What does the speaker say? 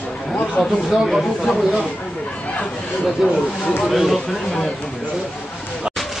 Karton güzel, karton güzel ya.